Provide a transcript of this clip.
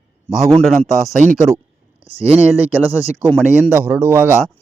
ಮಹಾಗುಂಡನಂತಹ ಸೈನಿಕರು. ಸೇನೆಯಲ್ಲಿ ಕೆಲಸ ಸಿಕ್ಕು ಮನೆಯಿಂದ ಹೊರಡುವಾಗ.